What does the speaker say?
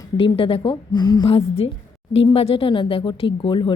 ডিমটা দেখো ভাজছি, ডিম ভাজাটা না দেখো ঠিক গোল হলো।